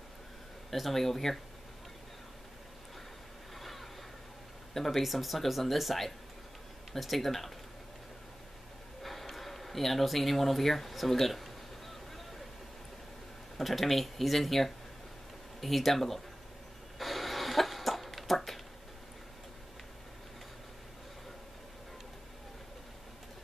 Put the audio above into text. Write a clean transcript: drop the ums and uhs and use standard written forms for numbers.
There's nobody over here. There might be some suckers on this side. Let's take them out. Yeah, I don't see anyone over here, so we're good. Watch out, Timmy. He's in here. He's down below. What the frick?